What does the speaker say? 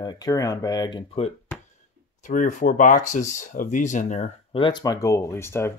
carry-on bag and put 3 or 4 boxes of these in there. Well, that's my goal, at least.